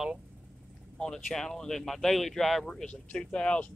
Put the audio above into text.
On the channel, and then my daily driver is a 2000.